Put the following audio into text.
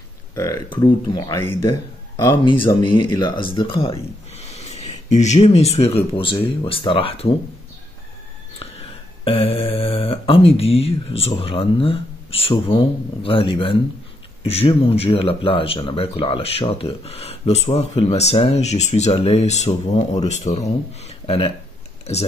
كروت معايدة، à mes amis، إلى أصدقائي. Je me suis reposé، واسترحت. À midi، ظهرا، souvent، غالبا، je mangeais à la plage، أنا باكل على الشاطئ. Le soir، في المساء، je suis allé souvent au restaurant، أنا.